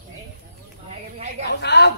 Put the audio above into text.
Không.